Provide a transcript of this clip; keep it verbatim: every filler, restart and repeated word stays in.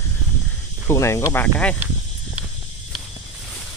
Khu này có ba cái.